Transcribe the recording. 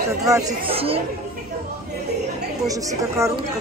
27. Боже, все так орут.